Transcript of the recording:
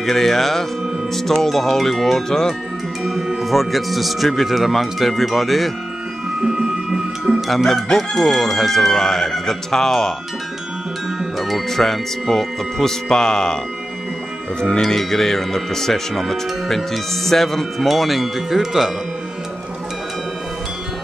Griya, install the holy water before it gets distributed amongst everybody. And the Bukur has arrived, the tower that will transport the Puspa of Nini Griya in the procession on the 27th morning to Kuta.